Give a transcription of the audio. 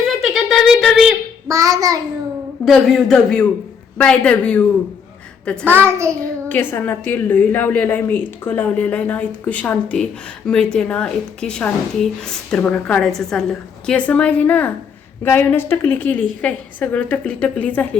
जाते का दवी दवी? दव्यू दव्यू, बाय दव्यू. तर चला, केसांना तेल लई लावलेलं आहे मी, इतकं लावलेलं आहे ना, इतकी शांती मिळते ना, इतकी शांती. तर बघा, काढायचं चाललं. केस माझी ना गायूनच टकली केली, काय सगळं टकली टकली झाली.